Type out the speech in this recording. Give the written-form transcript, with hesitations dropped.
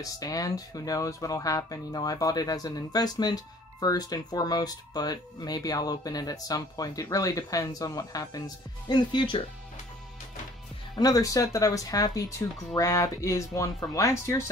Stand. Who knows what'll happen. You know, I bought it as an investment first and foremost, but maybe I'll open it at some point. It really depends on what happens in the future. Another set that I was happy to grab is one from last year,